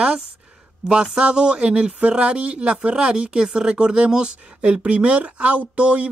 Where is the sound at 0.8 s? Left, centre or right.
Right.